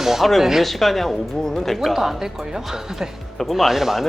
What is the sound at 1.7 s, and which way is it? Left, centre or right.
Speech, centre.